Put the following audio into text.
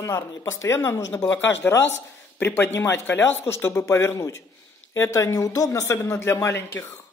И постоянно нужно было каждый раз приподнимать коляску, чтобы повернуть. Это неудобно, особенно для маленьких.